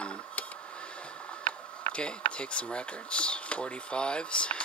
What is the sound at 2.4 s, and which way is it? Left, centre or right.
Speech, left.